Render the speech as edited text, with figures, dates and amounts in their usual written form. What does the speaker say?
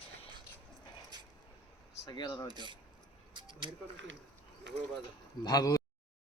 असा गेला राव तो. भागू.